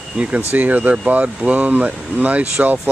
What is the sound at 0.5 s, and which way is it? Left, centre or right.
Speech, right.